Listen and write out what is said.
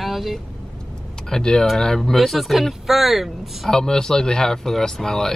Allergy? I do, and I most This is confirmed. I'll most likely have it for the rest of my life.